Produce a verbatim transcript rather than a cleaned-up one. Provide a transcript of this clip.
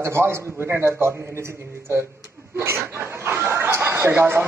Otherwise, we wouldn't have gotten anything in return. Okay, guys, I'm